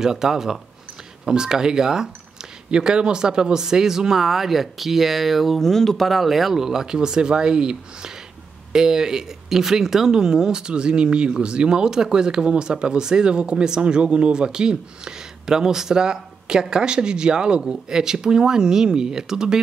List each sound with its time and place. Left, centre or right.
0.0 s speech: centre
6.0 s speech: centre